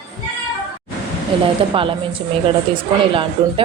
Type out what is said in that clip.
ఇలా అయితే పాల మించి మీగడ తీసుకొని ఇలా అంటుంటే.